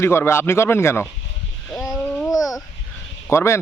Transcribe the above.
করবে, আপনি করবেন কেন? করবেন?